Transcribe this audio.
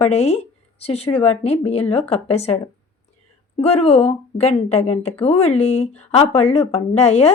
పడేయి. శిష్యుడు వాటిని బియ్యంలో కప్పేశాడు. గురువు గంట గంటకు వెళ్ళి ఆ పళ్ళు పండాయా?